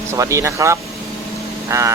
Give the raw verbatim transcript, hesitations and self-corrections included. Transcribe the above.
สวัสดีนะครับ อ่า